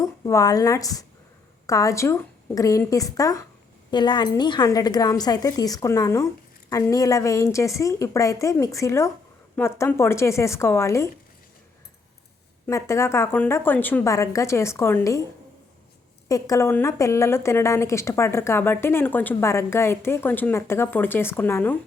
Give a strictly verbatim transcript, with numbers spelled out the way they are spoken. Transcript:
Walnuts, కాజు, green పిస్తా ఇలా అన్నీ hundred grams అయితే తీసుకున్నాను. అన్నీ ఇలా వేయించేసి ఇప్పుడైతే మిక్సీలో మొత్తం పొడి చేసేసుకోవాలి. మెత్తగా కాకుండా కొంచెం బరగ్గా చేసుకోండి. పిక్కలు ఉన్న పిల్లలు తినడానికి ఇష్టపడరు కాబట్టి నేను కొంచెం బరగ్గా అయితే కొంచెం మెత్తగా పొడి చేసుకున్నాను.